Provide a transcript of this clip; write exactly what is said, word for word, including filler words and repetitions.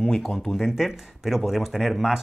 Muy contundente, pero podemos tener más.